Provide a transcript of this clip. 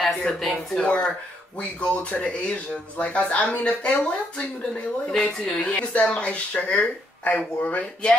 That's the thing before we go to the Asians. Like I mean, if they loyal to you, then they loyal to you. Yeah. You said my shirt, I wore it.